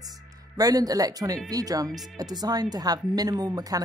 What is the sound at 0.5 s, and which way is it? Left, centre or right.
Speech, right.